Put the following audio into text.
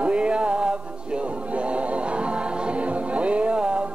We are the children. We are.